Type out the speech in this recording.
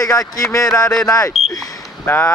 が決められない。